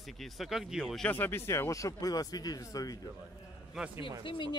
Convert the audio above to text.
Как делаю? Сейчас объясняю, вот чтобы было свидетельство видео. На, снимай. Ты меня.